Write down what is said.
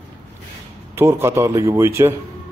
To'rt qatorligi bo'yicha.